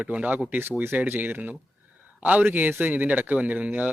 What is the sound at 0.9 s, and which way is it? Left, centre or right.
Speech, right.